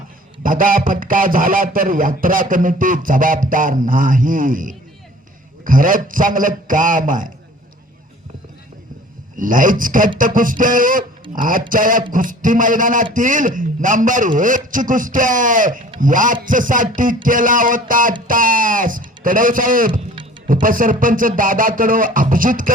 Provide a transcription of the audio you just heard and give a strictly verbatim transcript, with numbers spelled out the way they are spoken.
दगा फटका झाला तर यात्रा कमिटी जबाबदार नाही. खरंच चांगलं काम आहे. लयच घट्ट कुस्ती आहे हो. आजच्या या कुस्ती मैदानातील नंबर एक ची कुस्ती आहे. याच साठी केला होता तास. कडव साहेब, उपसरपंच दादा कडव, अभिजित.